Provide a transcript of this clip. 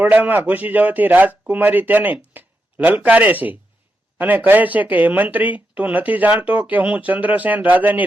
ઓરડામાં ઘૂસી જવાથી રાજકુમારી તેને લલકારે છે અને કહે છે કે હે મંત્રી, તું નથી જાણતો કે હું ચંદ્રસેન રાજાની